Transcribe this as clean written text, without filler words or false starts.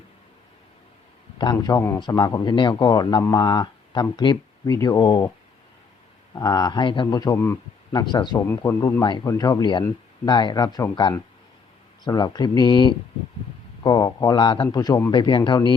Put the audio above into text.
ทางช่องสมาคมชาแนลก็นำมาทำคลิปวิดีโอ ให้ท่านผู้ชมนักสะสมคนรุ่นใหม่คนชอบเหรียญได้รับชมกัน สำหรับคลิปนี้ ก็ขอลาท่านผู้ชมไปเพียงเท่านี้